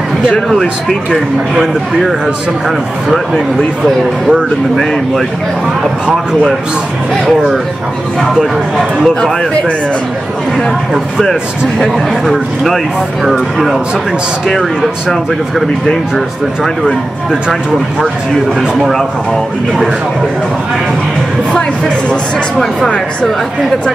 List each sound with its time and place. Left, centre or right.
0.5 s speech: centre
3.1 s speech: centre
12.3 s speech: centre
21.5 s speech: left